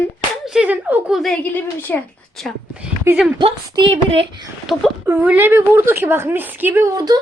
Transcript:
Sizin okulda ilgili bir şey anlatacağım. Bizim Pas diye biri topu öyle bir vurdu ki bak mis gibi vurdu.